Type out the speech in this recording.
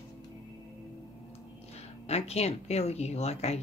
I can't feel you like I